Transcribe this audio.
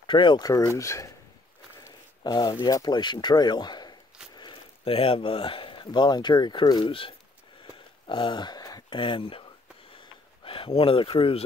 Trail crews, the Appalachian Trail, they have voluntary crews, and one of the crews.